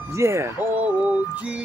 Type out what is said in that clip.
Yeah. Oh,